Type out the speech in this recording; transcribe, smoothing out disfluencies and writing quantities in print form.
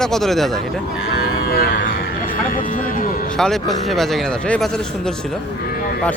কত করে দেওয়া যায় এটা? 25.5 বেচা কিনা যাচ্ছে। এই বাচ্চাটা সুন্দর ছিল।